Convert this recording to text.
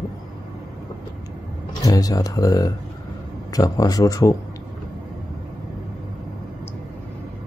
看一下它的转换输出。